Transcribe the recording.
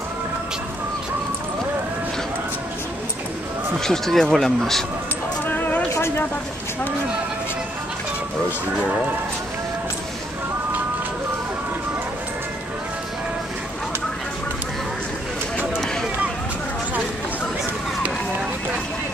Los estrellas vuelan más. A ver si llega.